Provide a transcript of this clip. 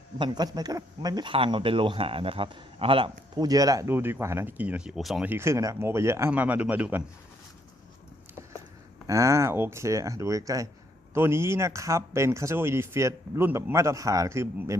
มันก็ไม่พังมันเป็นโลหะนะครับ เอาละพูดเยอะละดูดีกว่านะที่กี่นาทีโอ้2 นาทีครึ่งนะโมไปเยอะอ่ะมาดูกัน โอเคอ่ะดูใกล้ๆตัวนี้นะครับเป็น Casio Edifice รุ่นแบบมาตรฐานคือ